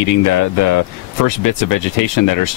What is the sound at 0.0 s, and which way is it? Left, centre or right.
Speech, left.